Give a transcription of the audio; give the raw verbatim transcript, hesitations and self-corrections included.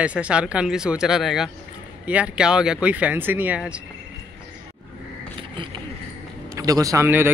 ऐसा शाहरुख खान भी सोच रहा रहेगा यार क्या हो गया, कोई फैंस ही नहीं है आज। देखो सामने उधर।